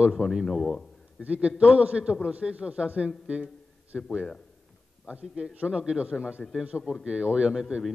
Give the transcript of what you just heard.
Rodolfo Nino Novoa. Es decir, que todos estos procesos hacen que se pueda. Así que yo no quiero ser más extenso porque obviamente.